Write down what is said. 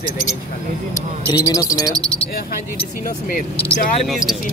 दे देंगे इंशाल्लाह। क्रीमिनो समेत? हाँ जी, डिसीनो समेत 4 पीस।